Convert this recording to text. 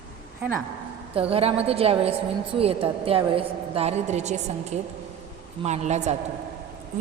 है ना. तर घरामध्ये ज्यावेळेस विंचू येतात त्यावेळेस दारिद्र्याचे संकेत मानला जातो.